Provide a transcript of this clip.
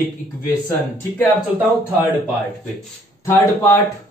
Equation. ठीक है, अब चलता हूं थर्ड पार्ट पे। Third part.